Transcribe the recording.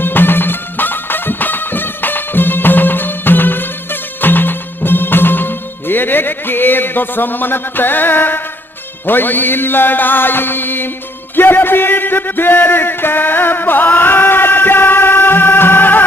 के दुश्मन ते होई लड़ाई के पीठ फेर के बाजा।